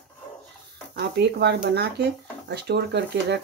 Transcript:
आप एक बार बना के स्टोर करके रख।